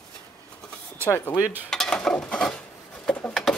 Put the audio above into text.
Take the lid.